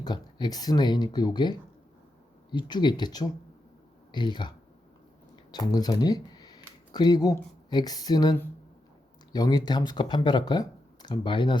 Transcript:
그러니까 x는 a니까 요게 이쪽에 있겠죠? A가 점근선이. 그리고 x는 0일 때 함수값 판별할까요? 그럼 마이너스.